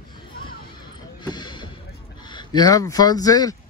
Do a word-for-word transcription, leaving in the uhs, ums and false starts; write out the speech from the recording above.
You having fun, Zane?